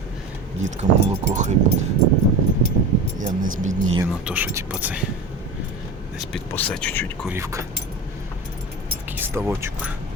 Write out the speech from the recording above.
Дітка молоко хай буде. Я не збіднію на то, що типа це десь підпасе чуть-чуть корівка. Такий ставочок.